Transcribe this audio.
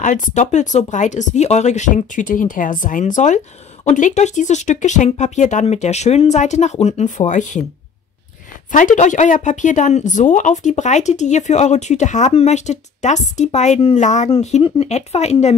Als doppelt so breit ist, wie eure Geschenktüte hinterher sein soll, und legt euch dieses Stück Geschenkpapier dann mit der schönen Seite nach unten vor euch hin. Faltet euch euer Papier dann so auf die Breite, die ihr für eure Tüte haben möchtet, dass die beiden Lagen hinten etwa in der